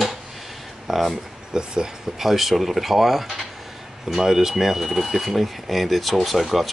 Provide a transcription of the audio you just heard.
The posts are a little bit higher, the motor's mounted a bit differently, and it's also got